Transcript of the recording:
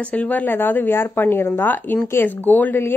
சில்வரில் ஏதாவது வியர் பண்ணியிருந்தா இன்கேஸ் கோல்டுலேயே.